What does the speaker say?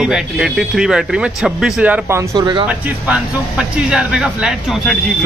Battery. 83 battery में 26,500 रुपए का। 25,500, 25,000 रुपए का फ्लैट 64 GB।